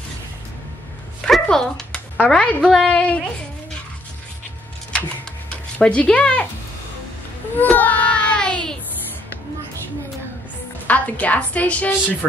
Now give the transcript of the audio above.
Purple. All right, Blake. What'd you get? White. Marshmallows. At the gas station? She